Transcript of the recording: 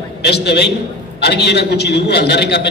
Beste behin, argi erakutsi dugu aldarrikapen.